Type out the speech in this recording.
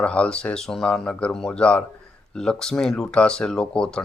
હાલશે સુના નગર મોજાર, લક્ષ્મી લૂંટાશે લોકો.